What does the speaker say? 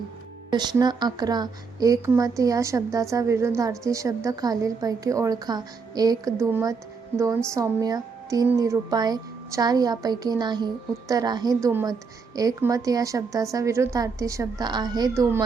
प्रश्न 11. एकमत या शब्दाचा विरुद्धार्थी शब्द खालीलपैकी ओळखा. 1. दुमत, 2. सौम्य, 3. निरुपाय, 4. यापैकी नाही. उत्तर आहे दुमत. एकमत या शब्दाचा विरुद्धार्थी शब्द आहे दुमत.